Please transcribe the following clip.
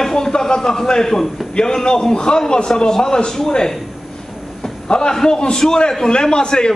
ܡܐܟܘܠܬܐ ܩܕ ܐܟܠܝܬܘܢ، ܝܗܒܢܘܟܘܢ ܚܠܒܐ ܣܒܒ ܗܠܐ ܙܥܘܪ̈ܐ ܝܬܘܢ. ܗܠܐ ܐܚܬܘܢ ܙܥܘܪ̈ܐ ܝܬܘܢ، ܠܐ ܡܨܐ.